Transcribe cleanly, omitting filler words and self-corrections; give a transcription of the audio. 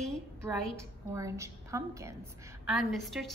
Bright orange pumpkins on Mr.